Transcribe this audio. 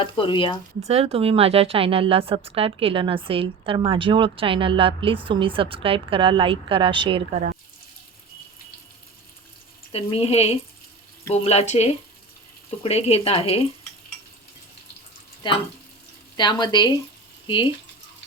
करूया. जर तुम्ही माझ्या चॅनलला सबस्क्राईब केलं नसेल तर माझी ओळख चॅनलला प्लीज तुम्ही सबस्क्राईब करा, लाईक करा, शेअर करा. तर मी हे बोंबलाचे तुकडे घेत आहे. त्यामध्ये ही.